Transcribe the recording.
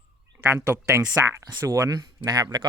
การตกแต่งสระสวนนะครับแล้วก็